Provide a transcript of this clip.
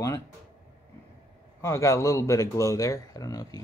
On it. Oh, I got a little bit of glow there. I don't know if you